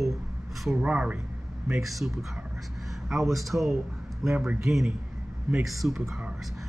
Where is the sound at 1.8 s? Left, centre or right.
Centre.